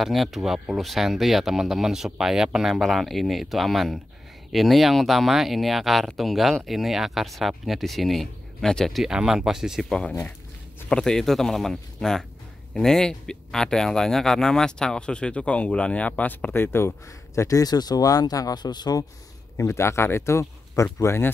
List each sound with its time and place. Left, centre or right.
0.0 s speech: centre
9.0 s speech: centre
10.9 s speech: centre; by 16.9 s left
17.4 s speech: left
19.5 s speech: left